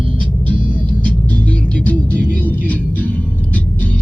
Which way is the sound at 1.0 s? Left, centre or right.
Left.